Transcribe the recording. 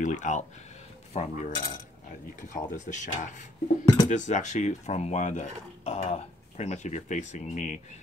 Really out from your, you can call this the shaft. But this is actually from one of the, pretty much if you're facing me,